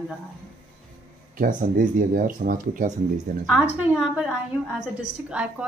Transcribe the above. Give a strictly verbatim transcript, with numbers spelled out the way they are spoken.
रहा है। क्या संदेश दिया गया और समाज को क्या संदेश देना चाहिए? आज मैं यहाँ पर आई हूँ as a district icon.